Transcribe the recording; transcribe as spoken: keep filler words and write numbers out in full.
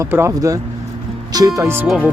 Naprawdę czytaj Słowo.